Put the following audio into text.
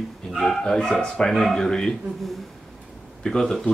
Injury, it's a spinal injury. Because the two